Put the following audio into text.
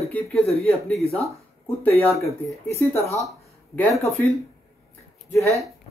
तरकीब के ज़रिए अपनी ग़िज़ा खुद तैयार करती है। इसी तरह गैर कफील जो है।